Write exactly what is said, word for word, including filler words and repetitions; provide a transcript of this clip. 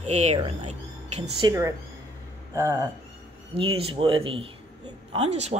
Air and they consider it uh, newsworthy. I'm just